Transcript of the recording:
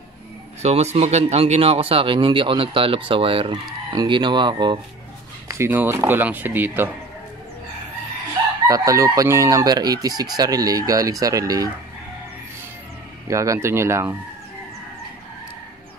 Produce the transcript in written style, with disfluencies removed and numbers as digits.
So mas maganda ang ginawa ko sa akin, hindi ako nagtalop sa wire. Ang ginawa ko, sinuot ko lang siya dito. Tatalupan nyo yung number 86 sa relay, galing sa relay. Gaganto nyo lang.